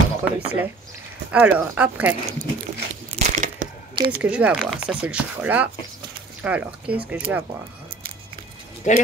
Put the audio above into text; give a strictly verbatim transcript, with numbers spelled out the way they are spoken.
Produit lait. Alors, après, qu'est-ce que je vais avoir? Ça, c'est le chocolat. Alors, qu'est-ce que je vais avoir?